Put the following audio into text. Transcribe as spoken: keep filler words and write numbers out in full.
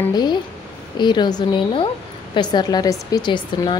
అండి, ఈరోజు నేను పెసర్ల రెసిపీ చేస్తున్నాను.